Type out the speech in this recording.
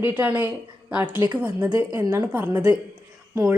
വേണ്ടിയിട്ടാണ് നാട്ടിലേക്ക് വന്നത് എന്നാണ് പറഞ്ഞത്. മോള്.